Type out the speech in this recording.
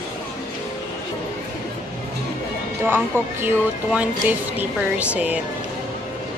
Ito ang cute, 150 per set.